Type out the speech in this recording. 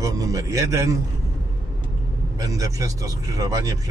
Numer 1. Będę przez to skrzyżowanie.